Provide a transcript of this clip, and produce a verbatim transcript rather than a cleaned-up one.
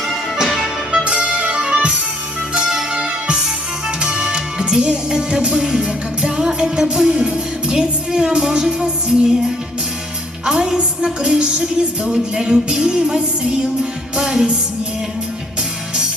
Где это было, когда это было, в детстве, а может, во сне? Аист на крыше гнездо для любимой свил по весне.